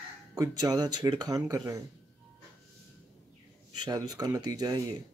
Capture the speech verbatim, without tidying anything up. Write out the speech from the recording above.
कुछ ज़्यादा छेड़खान कर रहे हैं, शायद उसका नतीजा है ये।